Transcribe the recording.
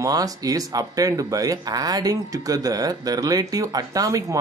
Mass is obtained by adding together the relative atomic.